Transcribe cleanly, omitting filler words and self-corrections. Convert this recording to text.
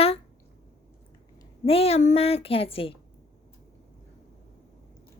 네, 엄마 해야지.